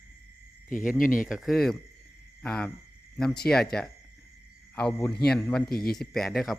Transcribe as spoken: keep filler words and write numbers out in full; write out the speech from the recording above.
ที่เห็นอยู่นี่ก็คือ อ่าน้ำเชี่ยจะ เอาบุญเฮียนวันที่ ยี่สิบแปดเด้อครับ